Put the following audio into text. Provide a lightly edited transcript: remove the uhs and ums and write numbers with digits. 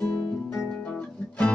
(no speech)